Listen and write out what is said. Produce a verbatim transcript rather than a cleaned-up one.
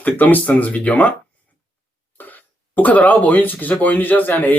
Tıklamışsınız videoma. Bu kadar abi, oyun çıkacak, oynayacağız yani.